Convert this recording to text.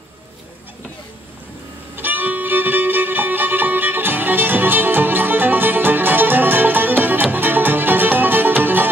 (no speech)